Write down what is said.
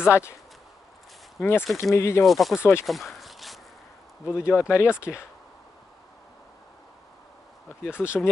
Несколькими, видимо, по кусочкам. Буду делать нарезки. Так, я слышу, мне.